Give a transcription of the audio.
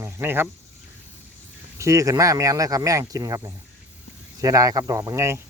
นี่ครับ พี่ขึ้นมาแมนเลยครับแม่งกินครับนี่ เสียดายครับดอกบางไง